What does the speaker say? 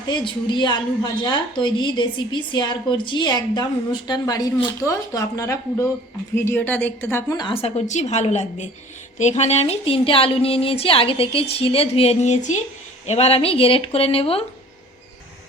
ঝুরি আলু ভাজা তৈরি রেসিপি শেয়ার করছি, একদম অনুষ্ঠান বাড়ির মতো। তো আপনারা পুরো ভিডিওটা দেখতে থাকুন, আশা করছি ভালো লাগবে। তো এখানে আমি তিনটে আলু নিয়ে নিয়েছি, আগে থেকে ছিলে ধুয়ে নিয়েছি। এবার আমি গ্রেট করে নেব।